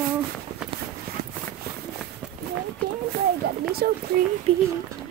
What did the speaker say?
Why you gotta be so creepy?